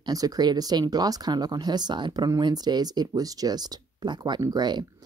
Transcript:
And so created a stained glass kind of look on her side, but on Wednesdays it was just black, white, and gray.